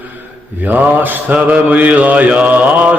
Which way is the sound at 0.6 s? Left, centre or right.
Right.